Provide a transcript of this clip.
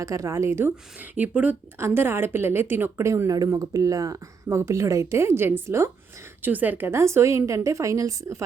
రాలేదు. ఇప్పుడు అందరు ఆడపిల్లలే, తినొక్కడే ఉన్నాడు మగపిల్లోడైతే జెంట్స్లో. చూశారు కదా. సో ఏంటంటే ఫైనల్స్.